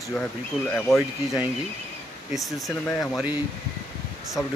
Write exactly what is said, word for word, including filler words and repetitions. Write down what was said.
जो है बिल्कुल अवॉइड की जाएंगी। इस सिलसिले में हमारी सब।